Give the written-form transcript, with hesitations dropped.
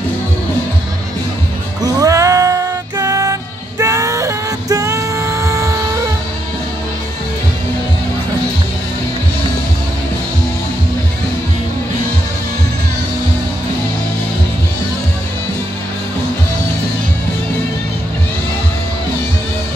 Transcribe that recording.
Ku akan datang.